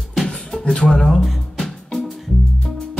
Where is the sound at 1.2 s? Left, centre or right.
Centre.